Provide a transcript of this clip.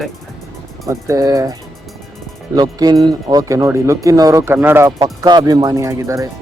ಮತ್ತು ಲೊಕ್ಕಿನ್, ಓಕೆ ನೋಡಿ, ಲುಕ್ಕಿನ್ ಅವರು ಕನ್ನಡ ಪಕ್ಕಾ ಅಭಿಮಾನಿಯಾಗಿದ್ದಾರೆ.